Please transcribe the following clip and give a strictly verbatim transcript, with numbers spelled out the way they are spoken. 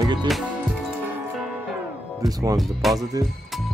Negative. This one's the positive.